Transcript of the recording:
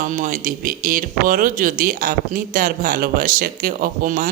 সময় দেবে। এরপরও যদি আপনি তার ভালোবাসাকে অপমান।